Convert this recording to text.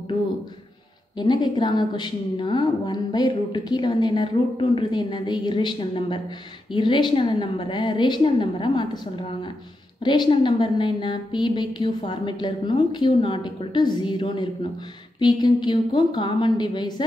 2. என்ன கேட்குறாங்க கொஷின்னா 1 by root 2. கீழே வந்து என்ன ரூட் டூன்றது என்னது? Irrational number. Irrational நம்பரை ரேஷ்னல் நம்பராக மாற்ற சொல்கிறாங்க. ரேஷ்னல் நம்பர்னால் என்ன? B by Q ஃபார்மேட்டில் இருக்கணும். Q not equal to ஜீரோன்னு இருக்கணும். பிக்கும் கியூக்கும் காமன் டிவைசர்.